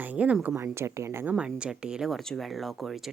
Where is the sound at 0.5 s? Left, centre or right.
Right.